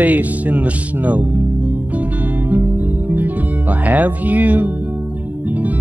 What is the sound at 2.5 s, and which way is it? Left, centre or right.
Music, right.